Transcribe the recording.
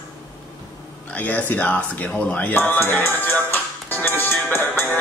I gotta see the ass again. Hold on, I gotta see the ass.